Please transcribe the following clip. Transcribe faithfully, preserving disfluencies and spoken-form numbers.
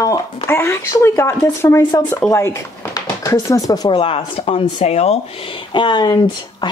I actually got this for myself like Christmas before last on sale, and I